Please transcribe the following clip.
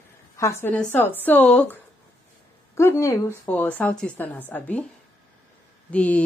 Has been installed. So, good news for Southeasterners, Abi. The